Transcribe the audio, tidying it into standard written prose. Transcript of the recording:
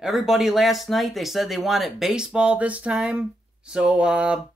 Everybody last night, they said they wanted baseball this time. So,